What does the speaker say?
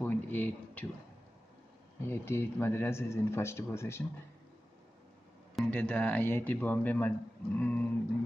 .82. IIT Madras is in first position, and the IIT Bombay.